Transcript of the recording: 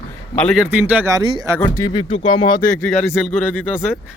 মালিকের তিনটা গাড়ি, এখন টিপ একটু কম হওয়াতে একটি গাড়ি সেল করে দিতেছে।